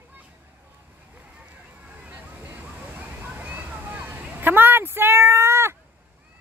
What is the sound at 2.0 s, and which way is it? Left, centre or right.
Water, centre.